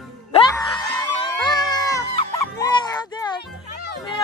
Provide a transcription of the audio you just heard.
Ah! Meu Deus! Meu